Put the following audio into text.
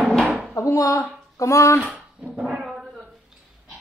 Abungo, come on.